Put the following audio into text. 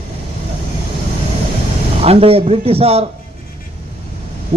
அன்றைய பிரிட்டிஷார்.